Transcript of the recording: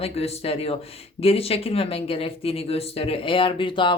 Gösteriyor. Geri çekilmemen gerektiğini gösteriyor. Eğer bir dava